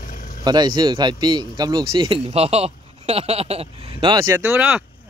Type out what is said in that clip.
ພໍໄດ້ຊື້ໄຂ່ປີ້ງກັບລູກຊີ້ນພໍເນາະ ເສຍຕູ້ເນາະ.